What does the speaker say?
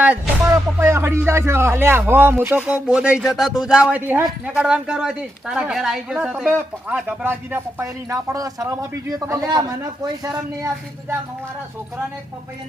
તમારા પપૈયા હળી જાય છે. અલ્યા હો, હું તો કહું બોદાઈ જતા, તું જા હોયથી, હટ, નીકળવાનું કર હોયથી. તારા ઘેર આવી ગયો છે તે. અલા, તમે આ ગબરાજીના પપૈયાની ના પડો, શરમ આપી જોઈએ તમારે. અલ્યા, મને કોઈ શરમ નહીં આવતી. તું જા, હું મારા છોકરાને એક પપૈયા.